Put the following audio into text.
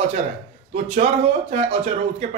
अचर है, तो चर हो चाहे अचर हो उसके।